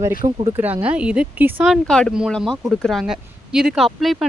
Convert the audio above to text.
வரைக்கும் கொடுக்குறாங்க. இது கிசான் கார்டு மூலமாக கொடுக்குறாங்க. இதுக்கு அப்ளை.